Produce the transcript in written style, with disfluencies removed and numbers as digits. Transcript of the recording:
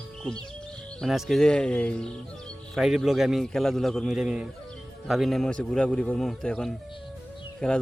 খুব মানে আজকে যে এই ফ্রাইডে ব্লগে আমি খেলাধুলা করবো এটা আমি ভাবি নাই, মনে হচ্ছে ঘোরাঘুরি করবো। তো এখন। খেলা।